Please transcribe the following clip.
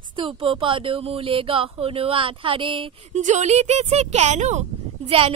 স্তূপ পদমূলে গহন আধারে জ্বলিতেছে কেন যেন।